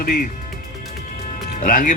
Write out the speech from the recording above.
तुम्ही रांगे.